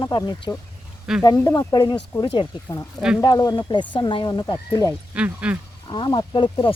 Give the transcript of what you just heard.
പറഞ്ഞിച്ചു. രണ്ട് മക്കളിനും സ്കൂളിൽ ചേർപ്പിക്കണം. രണ്ടാളും ഒന്ന് +1 ആയി, ഒന്ന് 10-ലായി. ആ മക്കൾക്ക്.